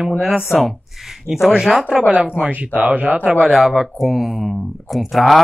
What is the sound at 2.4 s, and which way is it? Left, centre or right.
Speech, right.